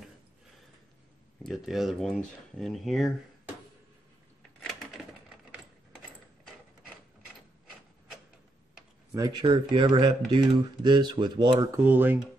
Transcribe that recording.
Get the other ones in here. Make sure if you ever have to do this with water cooling,